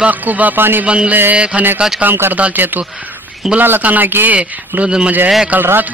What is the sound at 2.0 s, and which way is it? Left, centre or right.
Speech, right.